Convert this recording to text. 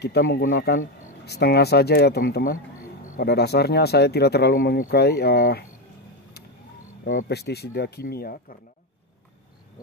Kita menggunakan setengah saja ya teman-teman. Pada dasarnya saya tidak terlalu menyukai pestisida kimia karena